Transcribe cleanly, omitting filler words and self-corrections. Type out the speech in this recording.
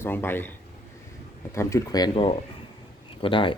สองใบ ทำชุดแขวนก็ได้